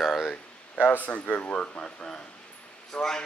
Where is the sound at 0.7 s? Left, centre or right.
Left.